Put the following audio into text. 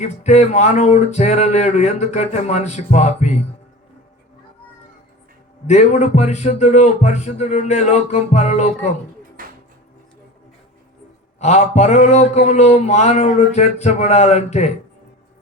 గిఫ్టే మానవుడు చేరలేడు. ఎందుకంటే మనిషి పాపి. దేవుడు పరిశుద్ధుడు, పరిశుద్ధుడు ఉండే లోకం పరలోకం. ఆ పరలోకంలో మానవుడు చేర్చబడాలంటే.